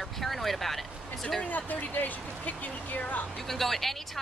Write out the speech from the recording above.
They're paranoid about it. And so during that 30 days, you can pick your gear up. You can go at any time.